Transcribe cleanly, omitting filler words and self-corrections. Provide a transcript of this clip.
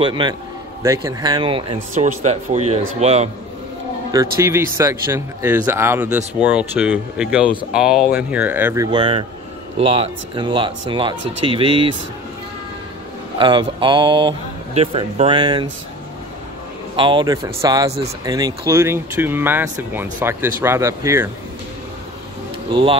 Equipment, they can handle and source that for you as well. Their TV section is out of this world too. It goes all in here everywhere. Lots and lots and lots of TVs of all different brands, all different sizes, and including two massive ones like this right up here.